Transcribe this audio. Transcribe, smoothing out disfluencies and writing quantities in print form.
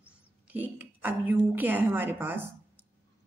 ठीक, अब u क्या है हमारे पास?